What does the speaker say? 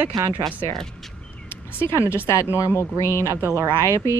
The contrast there. See kind of just that normal green of the Liriope.